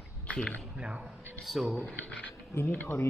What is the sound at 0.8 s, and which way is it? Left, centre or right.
Speech, centre.